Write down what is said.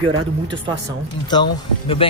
Piorado muito a situação. Então, meu bem,